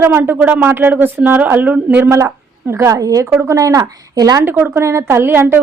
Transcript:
అంటూ కూడా మాట్లాడుకొస్తున్నారు అల్లు నిర్మల. ఇంకా ఏ కొడుకునైనా ఎలాంటి కొడుకునైనా తల్లి అంటే.